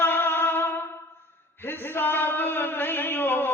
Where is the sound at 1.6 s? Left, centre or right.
Left.